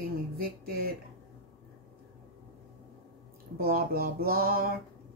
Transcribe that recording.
Being evicted, blah, blah, blah.